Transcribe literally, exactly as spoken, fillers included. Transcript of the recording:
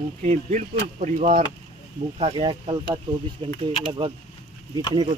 भूखे, बिल्कुल परिवार भूखा गया। कल का चौबीस घंटे लगभग बीतने को।